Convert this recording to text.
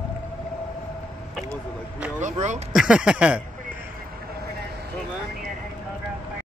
What was it, like 3 hours ago? What's up, bro? What's up, man?